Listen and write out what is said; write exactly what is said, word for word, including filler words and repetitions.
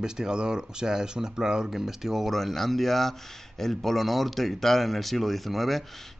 Investigador, o sea, es un explorador que investigó Groenlandia, el Polo Norte y tal en el siglo diecinueve.